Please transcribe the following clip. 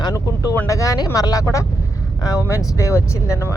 అనుకుంటూ ఉండగానే మరలా కూడా ఉమెన్స్ డే వచ్చిందన్నమాట.